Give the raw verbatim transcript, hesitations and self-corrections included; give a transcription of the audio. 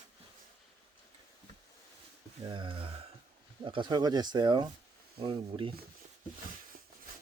야, 아까 설거지 했어요. 오늘 물이.